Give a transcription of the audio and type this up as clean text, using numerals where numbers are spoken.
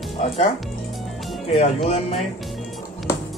Acá. Así que ayúdenme.